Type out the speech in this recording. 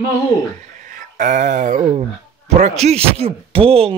Могу. Практически полностью.